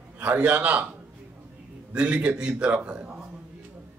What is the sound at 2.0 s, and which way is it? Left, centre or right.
A man's voice, right.